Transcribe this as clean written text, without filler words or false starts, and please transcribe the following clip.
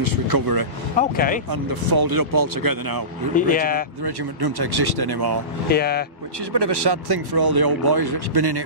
Recovery. Okay. And they've folded up altogether now. The regiment don't exist anymore. Yeah. Which is a bit of a sad thing for all the old boys that's been in it.